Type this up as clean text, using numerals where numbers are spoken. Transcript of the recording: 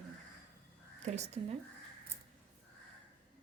తెలుస్తుందా?